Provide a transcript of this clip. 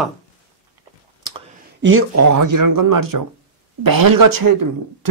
이 어학이라는 건 말이죠. 매일같이 해야 됩니다.